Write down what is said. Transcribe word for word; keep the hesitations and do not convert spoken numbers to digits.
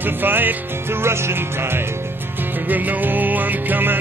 To fight the Russian tide? Will no one come and